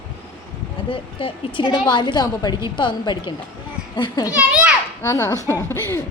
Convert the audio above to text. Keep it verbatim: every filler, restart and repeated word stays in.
അതൊക്കെ ഇച്ചിരിയുടെ വലുതാകുമ്പോൾ പഠിക്കും, ഇപ്പം അതൊന്നും പഠിക്കണ്ട. ആണോ?